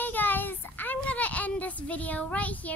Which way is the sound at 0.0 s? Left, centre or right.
Centre.